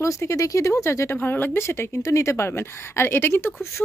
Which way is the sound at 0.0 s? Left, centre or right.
Left.